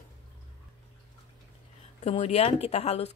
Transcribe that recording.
Kemudian kita halus.